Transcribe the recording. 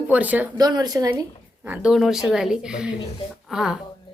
वर्ष, 2 वर्ष झाली. हां, 2 वर्ष झाली. हां.